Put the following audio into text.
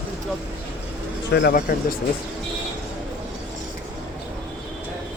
Şöyle bakabilirsiniz.